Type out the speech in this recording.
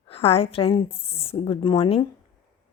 Hi friends, good morning.